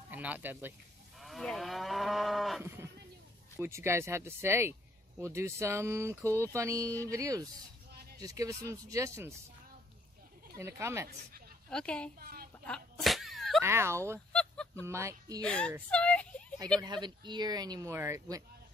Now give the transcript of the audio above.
And not deadly. Yeah. What you guys have to say. We'll do some cool, funny videos. Just give us some suggestions in the comments. Okay. Ow, my ear. Sorry. I don't have an ear anymore. It went.